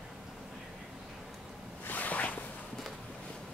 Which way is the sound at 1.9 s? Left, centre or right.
Left.